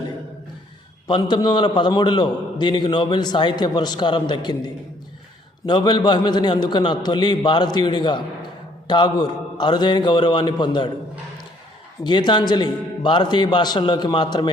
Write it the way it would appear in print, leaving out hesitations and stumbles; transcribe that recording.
1913లో దీనికి నోబెల్ సాహిత్య పురస్కారం దక్కింది. నోబెల్ బహుమతిని అందుకున్న తొలి భారతీయుడిగా ఠాగూర్ అరుదైన గౌరవాన్ని పొందాడు. గీతాంజలి భారతీయ భాషల్లోకి మాత్రమే.